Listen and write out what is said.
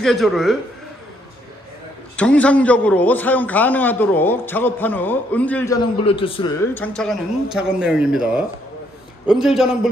개조를 정상적으로 사용 가능하도록 작업한 후 음질 전용 블루투스를 장착하는 작업 내용입니다. 음질 전용.